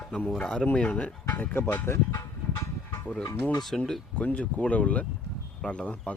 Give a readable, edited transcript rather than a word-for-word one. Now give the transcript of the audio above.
நம்ம ஒரு அருமையான தெற்க பார்த்த ஒரு 3 சென்ட் கொஞ்சம் கூட உள்ள பிளாட்டை தான் பார்க்க.